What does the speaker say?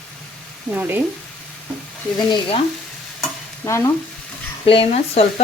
ನೋಡಿ, ಇದನ್ನೀಗ ನಾನು ಫ್ಲೇಮ ಸ್ವಲ್ಪ.